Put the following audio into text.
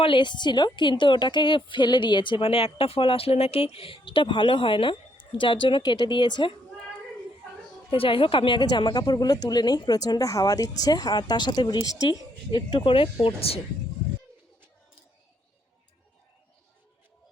ফল এসছিল, কিন্তু ওটাকে ফেলে দিয়েছে, মানে একটা ফল আসলে নাকি সেটা ভালো হয় না, যার জন্য কেটে দিয়েছে। তো যাই হোক, আমি আগে জামা কাপড়গুলো তুলে নিই, প্রচণ্ড হাওয়া দিচ্ছে আর তার সাথে বৃষ্টি একটু করে পড়ছে।